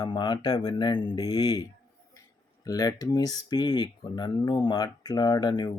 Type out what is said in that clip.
మాట వినండి. Let me speak. నన్ను మాట్లాడనివ్వు.